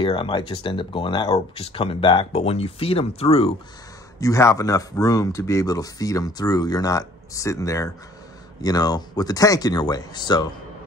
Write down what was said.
Here, I might just end up going that or just coming back. But when you feed them through, you have enough room to be able to feed them through. You're not sitting there, you know, with the tank in your way. So.